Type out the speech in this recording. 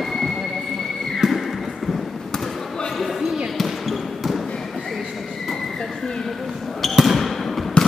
Нет. Точнее.